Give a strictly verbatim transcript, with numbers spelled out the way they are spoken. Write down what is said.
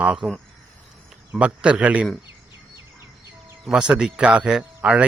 ஆகும். பக்தர்களின் வசதிக்காக அழ.